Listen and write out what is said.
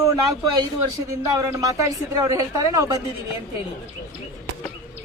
4-5 ವರ್ಷದಿಂದ ಅವರನ್ನು ಮಾತಾಡಿಸಿದ್ರೆ ಅವರು ಹೇಳ್ತಾರೆ, ನಾವು ಬಂದಿದ್ದೀವಿ ಅಂತ ಹೇಳಿ.